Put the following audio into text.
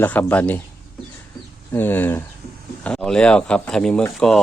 แล้วครับบัดนี้ เอาแล้วครับ ถ้ามีเมื่อก็